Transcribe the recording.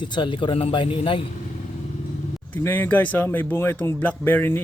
Dito sa likuran ng bahay ni Inay. Tingnan niyo guys, oh, may bunga itong blackberry ni